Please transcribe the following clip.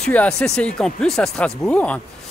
Je suis à CCI Campus à Strasbourg.